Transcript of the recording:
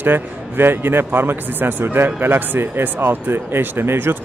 Ve yine parmak izi sensörü de Galaxy S6 Edge'de mevcut.